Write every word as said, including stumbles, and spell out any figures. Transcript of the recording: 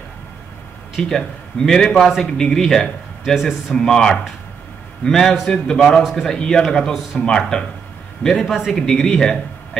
ठीक है। मेरे पास एक डिग्री है जैसे स्मार्ट, मैं उसे दोबारा उसके साथ ई आर लगाता हूँ, स्मार्टर। मेरे पास एक डिग्री है।